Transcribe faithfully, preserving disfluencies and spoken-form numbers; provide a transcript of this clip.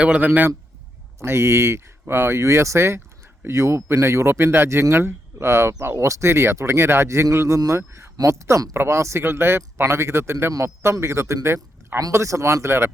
അതേപോലെ തന്നെ ഈ U S A, U പിന്നെ യൂറോപ്യൻ രാജ്യങ്ങൾ, ആ, ഓസ്ട്രേലിയ തുടങ്ങിയ രാജ്യങ്ങളിൽ നിന്ന് മൊത്തം പ്രവാസികളുടെ പണവിഹിതത്തിന്റെ മൊത്തം വിഹിതത്തിന്റെ അമ്പത് ശതമാനത്തിലേറെ.